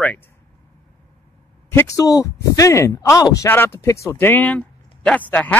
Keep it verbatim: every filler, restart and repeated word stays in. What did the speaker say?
Right. Pixel Finn. Oh, shout out to Pixel Dan. That's the hat.